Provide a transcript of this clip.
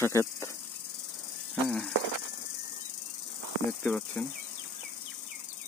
ক্ষেত, হ্যাঁ দেখতে পাচ্ছেন।